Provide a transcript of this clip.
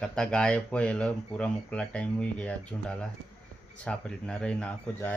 कता गायब होईल, पुरा मुकला टाइम होई गया झुंडाला. छापरीना रही ना को जाय.